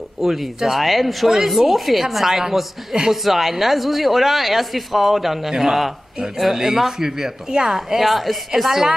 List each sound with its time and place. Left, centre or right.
0.2 s a woman's voice: centre
3.3 s speech: centre
6.1 s speech: right
6.5 s a woman's voice: centre
8.0 s a woman's voice: centre